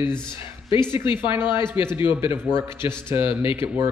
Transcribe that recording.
Is basically finalized. We have to do a bit of work just to make it work.